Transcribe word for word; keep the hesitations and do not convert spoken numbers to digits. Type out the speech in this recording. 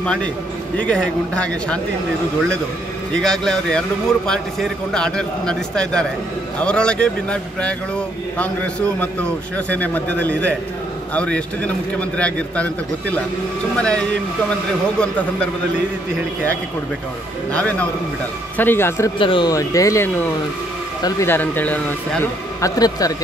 ಮಾಡಿ ಈಗ ಹೇಗುಂಟು ಹಾಗೆ ಶಾಂತಿಯಿಂದ ಇರುವುದು ಒಳ್ಳೆಯದು. ಈಗಾಗಲೇ ಅವರು ಎರಡು ಮೂರು ಪಾರ್ಟಿ ಸೇರಿಕೊಂಡು ಆಡಳಿತ ನಡೆಸ್ತಾ ಇದ್ದಾರೆ. ಅವರೊಳಗೆ ಭಿನ್ನಾಭಿಪ್ರಾಯಗಳು ಕಾಂಗ್ರೆಸ್ಸು ಮತ್ತು ಶಿವಸೇನೆ ಮಧ್ಯದಲ್ಲಿ ಇದೆ. ಅವರು ಎಷ್ಟು ದಿನ ಮುಖ್ಯಮಂತ್ರಿ ಆಗಿರ್ತಾರೆ ಅಂತ ಗೊತ್ತಿಲ್ಲ. ಸುಮ್ಮನೆ ಈ ಮುಖ್ಯಮಂತ್ರಿ ಹೋಗುವಂಥ ಸಂದರ್ಭದಲ್ಲಿ ಈ ರೀತಿ ಹೇಳಿಕೆ ಯಾಕೆ ಕೊಡಬೇಕು ಅವರು? ನಾವೇನು ಅವರನ್ನು ಬಿಡಲ್ಲ. ಸರ್, ಈಗ ಅತೃಪ್ತರು ದೆಹಲಿಯನ್ನು ತಲುಪಿದ್ದಾರೆ ಅಂತೇಳಿ ಯಾರು? ಅತೃಪ್ತರು.